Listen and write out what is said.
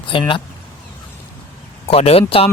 ไปนัก ก็เดินตาม